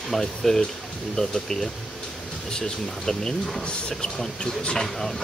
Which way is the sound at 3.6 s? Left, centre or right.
Left.